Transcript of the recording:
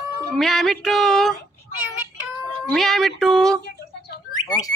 मिया मिट्टू, मिया मिट्टू।